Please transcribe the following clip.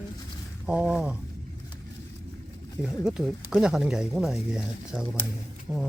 아, 이것도 그냥 하는 게 아니구나, 이게 작업하는 게.